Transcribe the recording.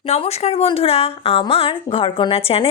নমস্কার বন্ধুরা, আমার ঘরকন্না চ্যানেল।